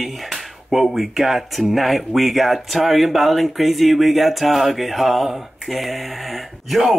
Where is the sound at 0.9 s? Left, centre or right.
Centre.